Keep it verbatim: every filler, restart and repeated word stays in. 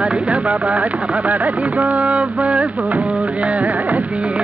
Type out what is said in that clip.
రి గ ప ప గ ప ప రి గ ప సూర్య.